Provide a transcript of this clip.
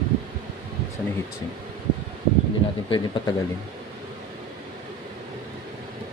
Saan yung heatsink? So, hindi natin pwede patagalin.